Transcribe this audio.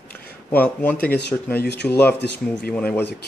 Well, one thing is certain, I used to love this movie when I was a kid.